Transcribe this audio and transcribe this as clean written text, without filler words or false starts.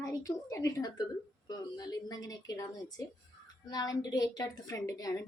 ആയിരിക്കും ഞാൻ ഇടാത്തത്. അപ്പോൾ എന്നാലും ഇന്നങ്ങനെയൊക്കെ ഇടാമെന്ന് വെച്ച്. നാളെ എന്റെ ഒരു ഏറ്റവും അടുത്ത ഫ്രണ്ടിന്റെയാണ്.